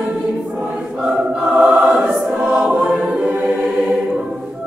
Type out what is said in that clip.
In Freud und alles Trauern Leben.